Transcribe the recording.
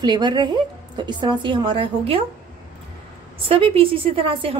Flavour रहे। तो इस तरह से हमारा हो गया। सभी पीस इसी तरह से हम।